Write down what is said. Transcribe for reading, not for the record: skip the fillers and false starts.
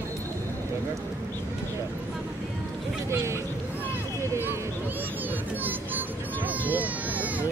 Burger?